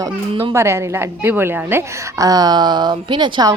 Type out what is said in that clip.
ഒന്നും പറയാനില്ല, അടിപൊളിയാണ്. പിന്നെ.